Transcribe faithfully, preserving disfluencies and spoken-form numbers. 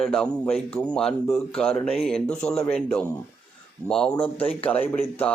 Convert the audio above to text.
வைக்கும் அன்பு, கருணை என்று சொல்ல வேண்டும். மௌனத்தை கடைபிடித்தால்.